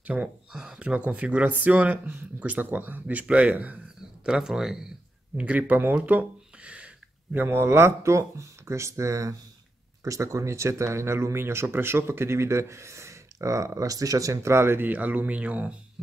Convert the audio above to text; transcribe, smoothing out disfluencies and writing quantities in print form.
Diciamo, prima configurazione, questa qua, display, il telefono ingrippa molto. Abbiamo al lato questa cornicetta in alluminio sopra e sotto che divide la striscia centrale di alluminio.